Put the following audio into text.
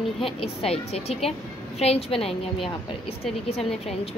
है इस साइड से, ठीक है। फ्रेंच बनाएंगे हम यहाँ पर, इस तरीके से हमने फ्रेंच।